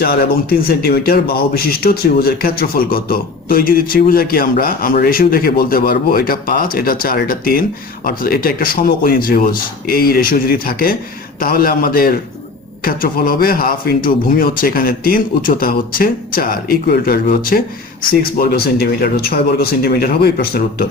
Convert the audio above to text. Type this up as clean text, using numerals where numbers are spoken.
4 এবং 3 সেন্টিমিটার বাহু বিশিষ্ট ত্রিভুজের ক্ষেত্রফল কত? তো এই যদি ত্রিভুজ আঁকি আমরা রেশিও দেখে বলতে পারবো এটা 5, এটা 4, এটা 3, অর্থাৎ এটা একটা সমকোণী ত্রিভুজ। এই রেশিও যদি থাকে তাহলে আমাদের ক্ষেত্রফল হবে হাফ ইন্টু ভূমি হচ্ছে এখানে 3, উচ্চতা হচ্ছে 4, ইকুয়াল টু আসবে হচ্ছে 6 বর্গ সেন্টিমিটার, 6 বর্গ সেন্টিমিটার হবে এই প্রশ্নের উত্তর।